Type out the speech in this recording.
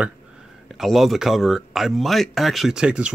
I love the cover. I might actually take this.